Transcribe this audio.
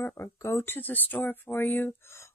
Or go to the store for you,